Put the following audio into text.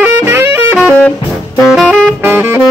(no speech)